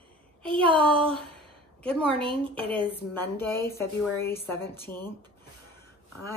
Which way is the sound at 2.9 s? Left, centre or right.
Centre.